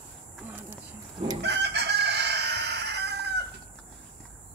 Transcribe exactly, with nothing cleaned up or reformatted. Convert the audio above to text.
Надо.